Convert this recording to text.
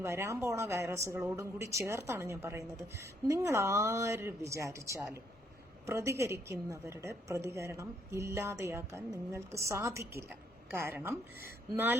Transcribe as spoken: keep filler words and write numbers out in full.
വരാൻ പോണ വൈറസുകളോടും കൂടി ചേർത്താണ് ഞാൻ പറയുന്നത്. നിങ്ങൾ ആര് വിചാരിച്ചാലും പ്രതികരിക്കുന്നവരുടെ പ്രതികരണം ഇല്ലാതെയാക്കാൻ നിങ്ങൾക്ക് സാധിക്കില്ല. കാരണം.